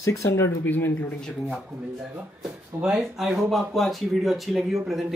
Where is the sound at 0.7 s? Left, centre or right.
Left.